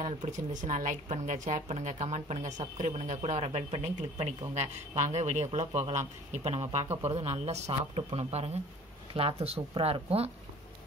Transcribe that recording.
Channel பிடிச்சிருந்துச்சுன்னா like பண்ணுங்கள், share பண்ணுங்கள், கமெண்ட் பண்ணுங்கள், சப்ஸ்கிரைப் பண்ணுங்கள், கூட வர பெல் பட்டனையும் கிளிக் பண்ணிக்கோங்க. வாங்க வீடியோக்குள்ளே போகலாம். இப்போ நம்ம பார்க்க போகிறது நல்லா சாஃப்ட்டு பூனம். பாருங்கள், கிளாத்து சூப்பராக இருக்கும்.